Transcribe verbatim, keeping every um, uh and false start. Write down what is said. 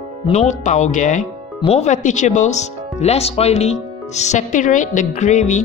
No tauge, more vegetables, less oily. Separate the gravy.